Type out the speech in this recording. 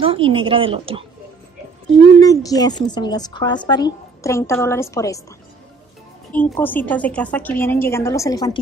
Y negra del otro. Y una Guess, mis amigas, crossbody, $30 por esta. En cositas de casa aquí vienen llegando los elefantitos.